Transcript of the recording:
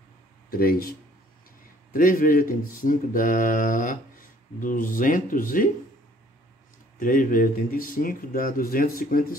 3. 3 vezes 85 dá 200 e 3 vezes 85 dá 255.